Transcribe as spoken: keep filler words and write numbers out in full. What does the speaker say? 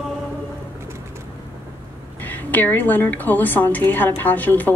Gary Leonard Colasanti had a passion for